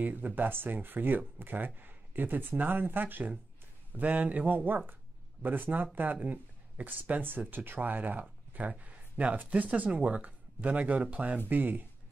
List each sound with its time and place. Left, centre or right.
0.0 s speech: right